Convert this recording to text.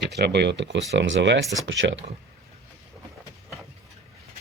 І треба його тако сам завести спочатку.